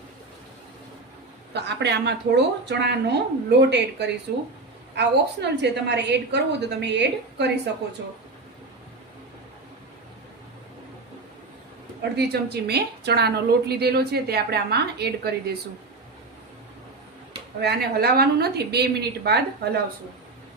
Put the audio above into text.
તો આપણે આમાં થોડો ચણાનો લોટ એડ કરીશું. આ ઓપ્શનલ છે, તમારે એડ કરવો તો તમે એડ કરી શકો છો. અડધી ચમચી મેં ચણાનો લોટ લીધેલો છે, તે આપણે આમાં એડ કરી દઈશું. હવે આને હલાવવાનું નથી, 2 મિનિટ બાદ હલાવશું.